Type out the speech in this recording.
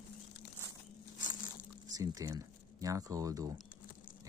Szintén nyálkaoldó.